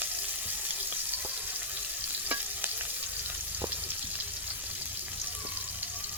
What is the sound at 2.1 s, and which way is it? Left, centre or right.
Stir, right.